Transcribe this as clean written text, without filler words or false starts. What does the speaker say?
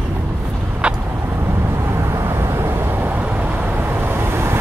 (no speech)